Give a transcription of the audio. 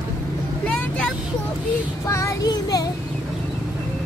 मैं जब पानी में।